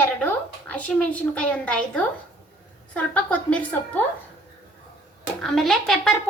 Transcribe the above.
2, ಹಸಿಮೆಣ್ಸಿನ್ಕಾಯಿ ಒಂದು 5, ಸ್ವಲ್ಪ ಕೊತ್ತಂಬರಿ ಸೊಪ್ಪು, ಆಮೇಲೆ ಪೆಪ್ಪರ್.